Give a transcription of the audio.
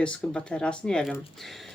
Jest chyba teraz, nie wiem.